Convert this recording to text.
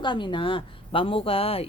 감이나 마모가.